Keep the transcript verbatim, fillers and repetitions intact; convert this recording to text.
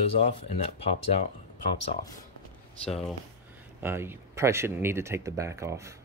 Those off, and that pops out, pops off. So uh, you probably shouldn't need to take the back off.